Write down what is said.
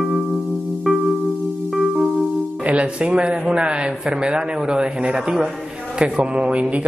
El Alzheimer es una enfermedad neurodegenerativa que, como indica